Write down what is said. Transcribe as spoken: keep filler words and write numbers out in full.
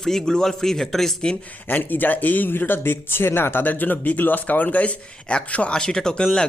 Free gloo wall, free Vector skin. And যারা এই ভিডিওটা দেখছে না, তাদের জন্য বিগ লস, কারণ গাইস একশো আশিটা টোকেন লাগবে।